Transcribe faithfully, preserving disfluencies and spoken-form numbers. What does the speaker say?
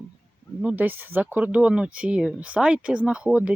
Ну, десь за кордону ці сайти знаходить.